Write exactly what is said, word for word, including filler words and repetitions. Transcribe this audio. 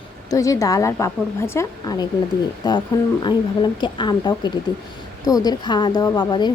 তো যে ডাল আর পাঁপড় ভাজা আর এগুলো দিয়ে, তো এখন আমি ভাবলাম কি আমটাও কেটে দিই। তো ওদের খাওয়া দাওয়া বাবাদের।